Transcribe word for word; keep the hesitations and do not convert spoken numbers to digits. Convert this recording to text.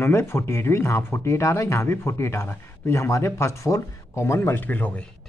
में forty eight भी, यहाँ फोर्टी एट आ रहा है, यहाँ भी फोर्टी एट आ रहा है। तो ये हमारे first four common multiple हो गए।